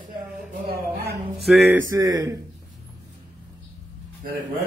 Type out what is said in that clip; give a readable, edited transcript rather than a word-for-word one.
Los lavamanos. Sí, sí. ¿Te recuerdas?